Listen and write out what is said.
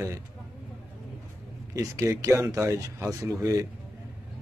है, इसके क्या नताइज हासिल हुए।